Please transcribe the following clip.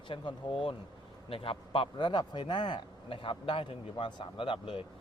Traction Control นะครับปรับระดับไฟหน้านะครับได้ถึงอยู่ประมาณ 3 ระดับเลย